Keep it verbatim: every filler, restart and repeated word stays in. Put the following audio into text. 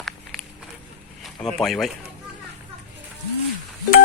เอามาปล่อยไว้